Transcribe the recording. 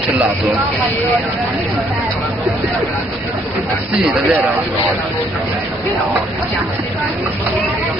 Cancellato? Sì, davvero?